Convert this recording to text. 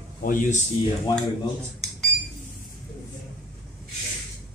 Or use the wire remote.